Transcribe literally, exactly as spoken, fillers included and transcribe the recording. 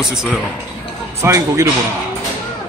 수 있어요. 쌓인 고기를 보라.